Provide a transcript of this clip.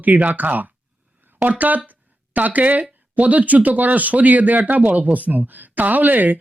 রাখা, অর্থাৎ তাকে পদচ্যুত করা, সরিয়ে দেওয়াটা বড় প্রশ্ন। তাহলে।